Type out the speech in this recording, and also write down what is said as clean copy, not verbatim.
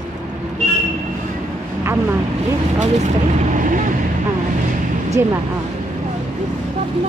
Amma, yes, always street. Ah, Jema, ah. This shop.